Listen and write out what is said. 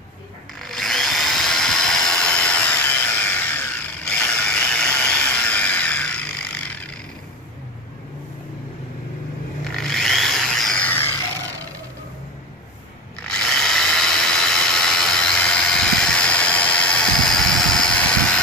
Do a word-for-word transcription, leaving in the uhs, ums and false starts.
(no speech)